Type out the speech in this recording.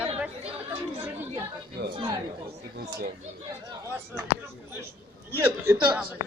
Нет, это.